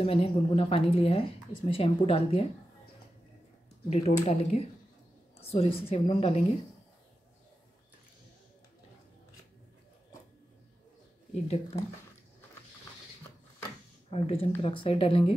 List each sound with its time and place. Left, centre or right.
0.0 s a woman's voice: left
3.9 s a woman's voice: left
11.4 s a woman's voice: left
14.1 s a woman's voice: left